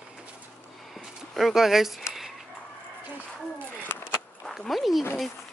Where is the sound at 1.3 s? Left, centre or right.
Centre.